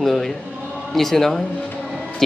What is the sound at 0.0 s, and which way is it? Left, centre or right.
Speech, centre.